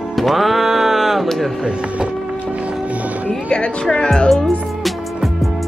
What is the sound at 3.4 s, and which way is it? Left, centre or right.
Speech, left.